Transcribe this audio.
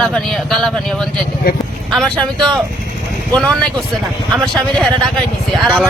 কালাপানিয়া পঞ্চায়েতে। আমার স্বামী তো কোনো অন্যায় করছে না, আমার স্বামীর হেরা ডাকাই নিছে। আর আমার